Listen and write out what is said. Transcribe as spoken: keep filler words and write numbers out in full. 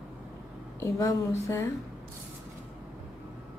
Y vamos a